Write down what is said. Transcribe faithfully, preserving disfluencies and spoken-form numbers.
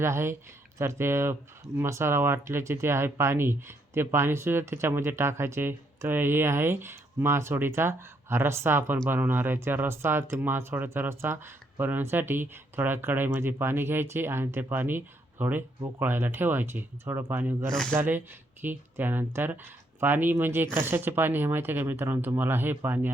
आहे. तर ते मसाला वाटल्याचे ते आहे पाणी, ते पाणीसुद्धा त्याच्यामध्ये टाकायचे. तर हे आहे मासवडीचा रस्सा आपण बनवणार आहे. त्या रस्सा, ते मासवडीचा रस्सा बनवण्यासाठी थोड्या कढईमध्ये पाणी घ्यायचे आणि ते पाणी थोडे उकळायला ठेवायचे. थोडं पाणी गरम झाले की त्यानंतर पाणी म्हणजे कशाचे पाणी हे माहिती आहे का मित्रांनो तुम्हाला? हे पाणी.